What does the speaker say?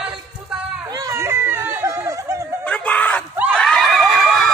Berempat.